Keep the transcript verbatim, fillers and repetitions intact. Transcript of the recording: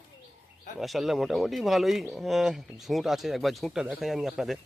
মাশাআল্লাহ মোটামুটি ভালোই ঝুঁট আছে। একবার ঝুঁটটা দেখাই আমি আপনাদের।